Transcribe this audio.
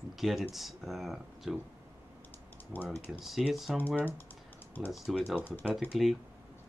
Get it to where we can see it somewhere. Let's do it alphabetically.